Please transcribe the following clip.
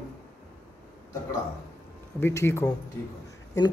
तकड़ा। अभी ठीक हो? ठीक हो।